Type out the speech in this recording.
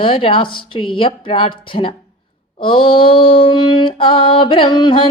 రాష్ట్రీయ ప్రార్థన. ఓం ఆ బ్రహ్మ.